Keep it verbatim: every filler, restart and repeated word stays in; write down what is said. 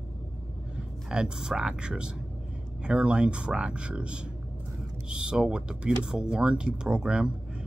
Had fractures, hairline fractures. So with the beautiful warranty program,